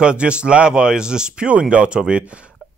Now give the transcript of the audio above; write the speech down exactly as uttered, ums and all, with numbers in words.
Because this lava is spewing out of it.